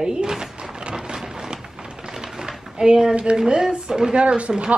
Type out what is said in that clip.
And then this, we got her some hot